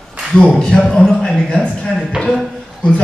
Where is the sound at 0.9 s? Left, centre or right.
Centre.